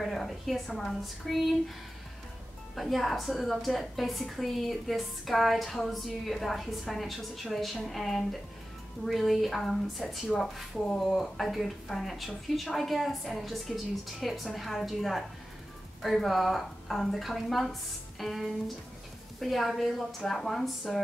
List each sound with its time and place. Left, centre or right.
0.0 s a woman's voice: centre
2.7 s a woman's voice: centre
16.3 s a woman's voice: centre